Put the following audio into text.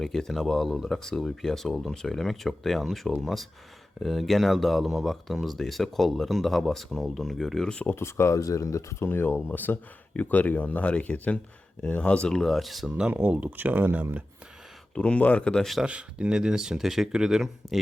Hareketine bağlı olarak sığ bir piyasa olduğunu söylemek çok da yanlış olmaz. Genel dağılıma baktığımızda ise kolların daha baskın olduğunu görüyoruz. 30K üzerinde tutunuyor olması yukarı yönlü hareketin hazırlığı açısından oldukça önemli. Durum bu arkadaşlar. Dinlediğiniz için teşekkür ederim. İyi.